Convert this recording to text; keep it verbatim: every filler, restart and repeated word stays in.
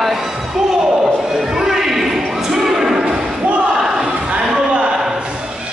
Four, three, two, one, and relax.